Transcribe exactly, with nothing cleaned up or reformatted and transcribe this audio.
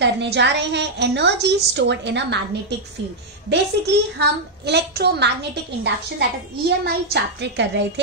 करने जा रहे हैं energy stored in a magnetic field. Basically हम electromagnetic induction that is E M I chapter कर रहे थे।